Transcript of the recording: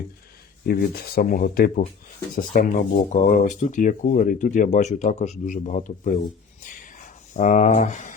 І від самого типу системного блоку. Але ось тут є кулер, і тут я бачу також дуже багато пилу.